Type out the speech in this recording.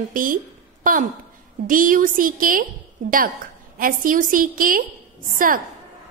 P, pump. DUCK, duck. SUCK, suck.